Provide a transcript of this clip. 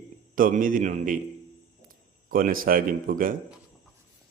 9 నుండి కొనసాగింపుగా.